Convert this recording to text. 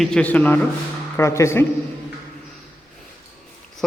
ఇచ్చేస్తున్నారు ఇక్కడ వచ్చేసి. సో.